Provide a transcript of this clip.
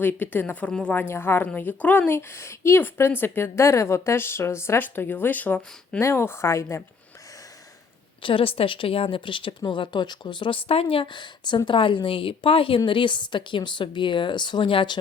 Піти на формування гарної крони, і, в принципі, дерево теж, зрештою, вийшло неохайне. Через те, що я не прищепнула точку зростання, центральний пагін ріс таким собі слонячим.